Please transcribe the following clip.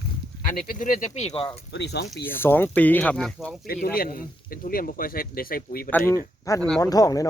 อันนี้เป็นทุเรียนจะปีก็ ตัวนี้2 ปีครับ 2 ปีครับนี่ 2 ปี เป็นทุเรียน ครับผม เป็นทุเรียนบ่ค่อยใส่ได้ใส่ปุ๋ยปาน อัน ใดนะ พันธุ์หมอนทองเลยเนาะ